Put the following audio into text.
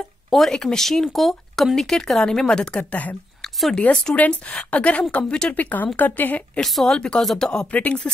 और एक मशीन को कम्युनिकेट कराने में मदद करता है। So dear students, अगर हम कंप्यूटर पे काम करते हैं, it's all because of the operating system.